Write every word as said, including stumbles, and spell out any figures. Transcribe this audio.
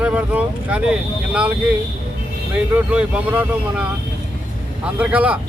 పెడతాం కానీ ఇన్నాళ్ళకి మెయిన్ రోడ్లో ఈ బొమ్మ రావడం మన అందరికల్లా.